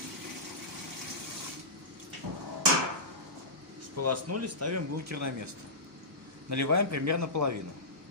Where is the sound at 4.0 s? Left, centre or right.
Right.